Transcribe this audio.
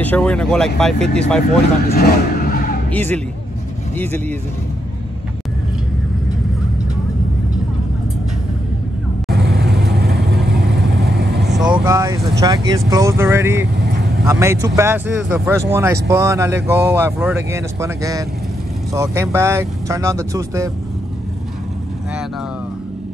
Sure we're gonna go like 550s, 540s on this truck. Easily, easily, easily. So guys, the track is closed already. I made two passes. The first one I spun, I let go, I floored again, I spun again. So I came back, turned on the two-step, and